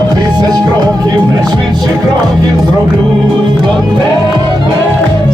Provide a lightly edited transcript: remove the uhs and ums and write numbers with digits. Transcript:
Тисяч кроків, найшвидших кроків зроблю до тебе.